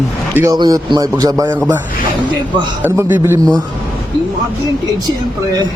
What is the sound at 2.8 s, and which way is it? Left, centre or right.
Mantra, right.